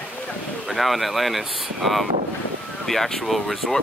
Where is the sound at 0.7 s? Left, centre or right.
Centre.